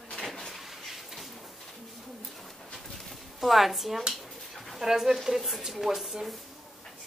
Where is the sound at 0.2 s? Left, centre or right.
Centre.